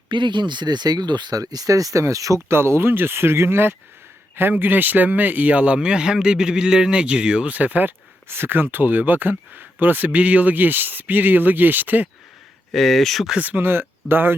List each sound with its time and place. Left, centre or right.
0.9 s speech: right
2.5 s speech: right
4.5 s speech: right
7.5 s speech: right
12.7 s speech: centre
13.4 s speech: right